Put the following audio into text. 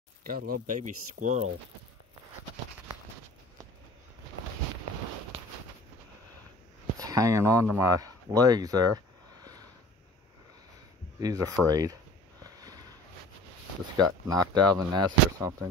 Got a little baby squirrel. It's hanging on to my legs there. He's afraid. Just got knocked out of the nest or something.